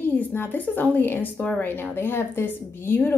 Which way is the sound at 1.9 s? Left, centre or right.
Left.